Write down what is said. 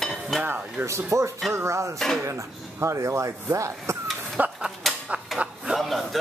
Now, you're supposed to turn around and say, and how do you like that? I'm not done.